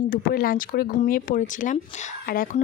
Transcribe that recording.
দুপুরে লাঞ্চ করে ঘুমিয়ে পড়েছিলাম, আর এখন।